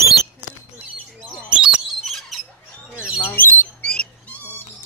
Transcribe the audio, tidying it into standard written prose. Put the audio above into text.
Here's the slot. Here, Mom.